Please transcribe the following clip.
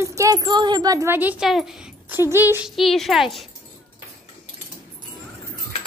Wszystkiego chyba 20, 36.